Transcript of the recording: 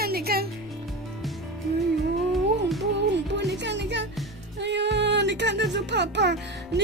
你看，哎呦，恐怖恐怖！你看，你看，哎呀，你看这是怕怕。你。